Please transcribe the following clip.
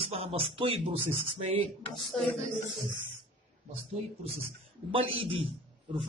اسمها mastoid process. اسمها إيه؟ Mastoid process. امال إيه دي؟